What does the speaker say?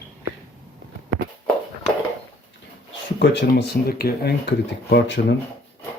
Su kaçırmasındaki en kritik parçanın